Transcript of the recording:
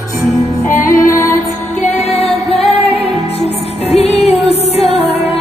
You and I together, it just feels so right.